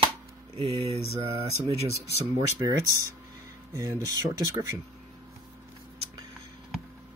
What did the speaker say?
is some images, some more spirits, and a short description.